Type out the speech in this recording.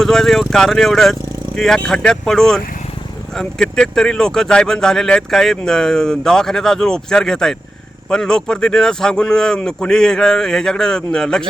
बुजवायचं कारण एवढंच की या खड्ड्यात पडून कित्येक तरी लोक जायबंद झालेले आहेत, काही दवाखान्यात अजून उपचार घेत आहेत, पण लोकप्रतिनिधींना सांगून कुणी ह्याच्याकडे लक्ष.